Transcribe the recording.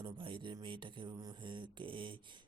বাইরের মেয়েটাকে।